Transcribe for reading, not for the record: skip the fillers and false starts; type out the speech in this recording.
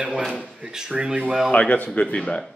It went extremely well. I got some good feedback.